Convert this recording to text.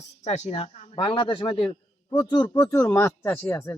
চাষি না, বাংলাদেশের মধ্যে প্রচুর প্রচুর মাছ চাষি আছে।